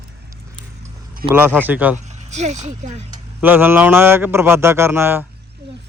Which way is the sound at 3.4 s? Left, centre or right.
Centre.